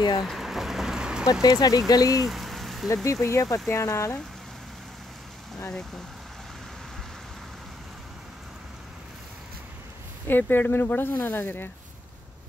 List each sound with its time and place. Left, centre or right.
0.2 s a sound: centre
1.4 s speech: left
2.2 s rain on surface: centre
2.9 s speech: left
10.2 s speech: left